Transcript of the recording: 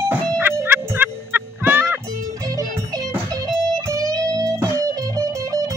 (no speech)